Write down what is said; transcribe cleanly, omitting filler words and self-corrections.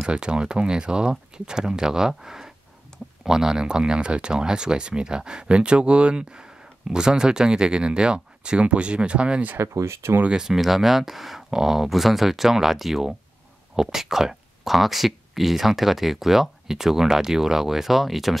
설정을 통해서 촬영자가 원하는 광량 설정을 할 수가 있습니다. 왼쪽은 무선 설정이 되겠는데요. 지금 보시면 화면이 잘 보이실지 모르겠습니다만 무선 설정 라디오, optical, 광학식 이 상태가 되겠고요. 이쪽은 라디오라고 해서 2.